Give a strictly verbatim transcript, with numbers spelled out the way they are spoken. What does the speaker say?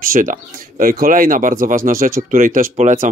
Przyda. Kolejna bardzo ważna rzecz, o której też polecam.